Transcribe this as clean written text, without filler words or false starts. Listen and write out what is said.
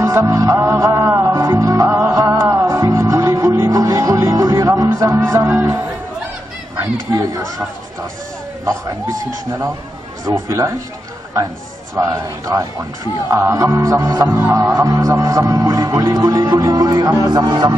Sam, Arafi, Arafi, Gulli, Gulli, Gulli, Gulli, Gulli, Ram, Sam, Sam. Meint ihr, ihr schafft das noch ein bisschen schneller? So vielleicht? 1, 2, 3 und 4. Aram, Sam, Sam, Aram, Sam, Sam, Gulli, Gulli, Gulli, Gulli, Gulli, Ram, Sam, Sam.